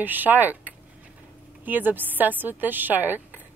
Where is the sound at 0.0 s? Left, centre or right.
Right.